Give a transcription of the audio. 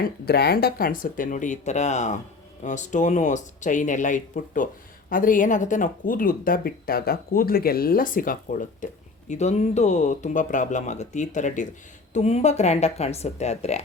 ಗ್ರ್ಯಾಂಡಾಗಿ ಕಾಣಿಸುತ್ತೆ ನೋಡಿ ಈ ಥರ ಸ್ಟೋನು ಚೈನ್ ಎಲ್ಲ ಇಟ್ಬಿಟ್ಟು. ಆದರೆ ಏನಾಗುತ್ತೆ, ನಾವು ಕೂದಲು ಉದ್ದ ಬಿಟ್ಟಾಗ ಕೂದಲಿಗೆಲ್ಲ ಸಿಗಾಕೊಳ್ಳುತ್ತೆ. ಇದೊಂದು ತುಂಬ ಪ್ರಾಬ್ಲಮ್ ಆಗುತ್ತೆ. ಈ ಥರ ತುಂಬ ಗ್ರ್ಯಾಂಡಾಗಿ ಕಾಣಿಸುತ್ತೆ ಆದರೆ.